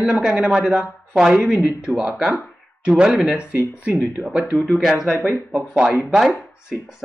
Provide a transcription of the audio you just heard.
നമുക്ക് എങ്ങനെ മാറ്റിയതാ? 5 ഇൻറ്റു 2 ആക്കാം. 12-നെ 6 ഇൻറ്റു 2. അപ്പൊ 2 2 ക്യാൻസൽ ആയി പോയി. അപ്പൊ 5 ബൈ 6.